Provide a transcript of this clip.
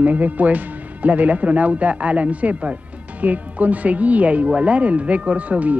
Mes después, la del astronauta Alan Shepard, que conseguía igualar el récord soviético.